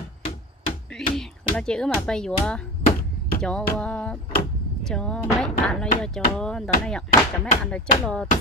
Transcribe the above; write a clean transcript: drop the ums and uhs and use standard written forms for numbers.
Nó chỉ mà bây giờ cho mấy bạn là do cho đó này ạ, cho mấy bạn là cho lo.